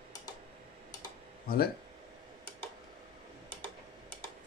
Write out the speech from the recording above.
¿Vale?